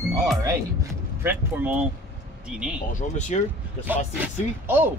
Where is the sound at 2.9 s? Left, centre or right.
Left.